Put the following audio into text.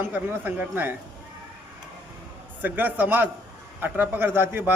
करणारा संघटना आहे. सगळा समाज, 18 प्रकार जाती.